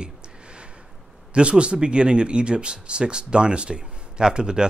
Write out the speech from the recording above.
This was the beginning of Egypt's 6th dynasty, after the death